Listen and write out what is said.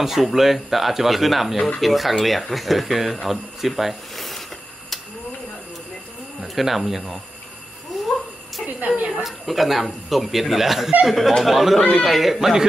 ำซุปเลย แต่อาจจะว่าคือน้ำหยัง เป็นครั้งแรก เออ คือเอาซิมไป คือน้ำหยังอ๋อ คือน้ำหยังวะ มันก็น้ำต้มเป็ดนี่แหละ บ่ มันสิคือ